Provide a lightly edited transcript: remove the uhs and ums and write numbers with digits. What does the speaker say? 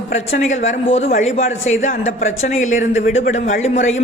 பிரச்சனைகள் வரும்போது வழிபாடு செய்து அந்த பிரச்சனையிலிருந்து விடுபடும் வழிமுறையும்.